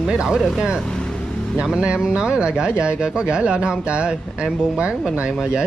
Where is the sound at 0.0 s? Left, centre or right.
Centre.